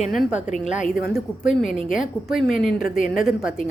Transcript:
என்னன்னு பார்க்குறீங்களா? இது வந்து குப்பை மேனிங்க. குப்பை மேனின்றது என்னதுன்னு பார்த்தீங்க.